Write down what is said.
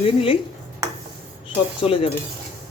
ধুয়ে নিলেই সব চলে যাবে।